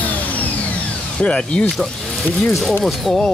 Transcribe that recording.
Look at that, it used almost all